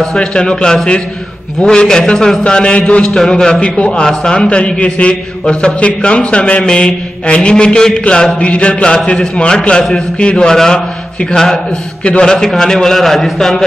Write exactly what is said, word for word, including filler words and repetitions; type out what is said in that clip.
Steno classes वो एक ऐसा संस्थान है जो स्टेनोग्राफी को आसान तरीके से और सबसे कम समय में animated class, digital classes, smart classes के द्वारा सिखा के द्वारा सिखाने वाला राजस्थान का।